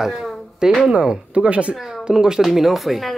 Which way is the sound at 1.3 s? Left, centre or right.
Right.